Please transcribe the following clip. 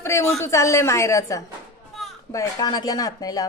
प्रेम उठू चाललंय मायराचा. बाय कानातल्या नात नाही लाव.